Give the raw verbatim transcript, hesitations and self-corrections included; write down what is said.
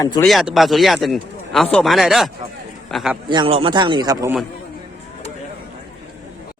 สุริยาบาสุริยาเป็นเอาโซ่มาได้เด้อ นะครับยังเลาะมาทางนี้ครับผมมัน